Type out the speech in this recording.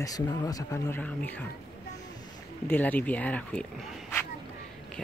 Adesso una ruota panoramica della riviera qui, che